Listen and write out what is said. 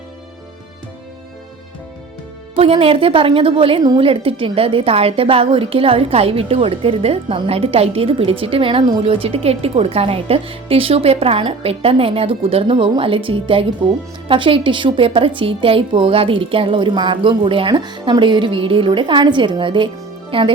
അപ്പോൾ ഞാൻ നേരത്തെ പറഞ്ഞതുപോലെ നൂലെടുത്തിട്ടുണ്ട്. അതേ താഴത്തെ ഭാഗം ഒരിക്കലും അവർ കൈ വിട്ട് കൊടുക്കരുത്. നന്നായിട്ട് ടൈറ്റ് ചെയ്ത് പിടിച്ചിട്ട് വേണം നൂല് വെച്ചിട്ട് കെട്ടി കൊടുക്കാനായിട്ട്. ടിഷ്യൂ പേപ്പറാണ്, പെട്ടെന്ന് തന്നെ അത് കുതിർന്നു പോകും, അല്ലെങ്കിൽ ചീത്തയാക്കി പോവും. പക്ഷേ ഈ ടിഷ്യൂ പേപ്പർ ചീത്തയായി പോകാതെ ഇരിക്കാനുള്ള ഒരു മാർഗവും കൂടെയാണ് നമ്മുടെ ഈ ഒരു വീഡിയോയിലൂടെ കാണിച്ചു തരുന്നത്. ഞാൻ